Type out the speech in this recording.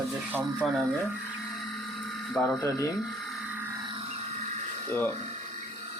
যে শম্পা নামে 12টা ডিম। তো।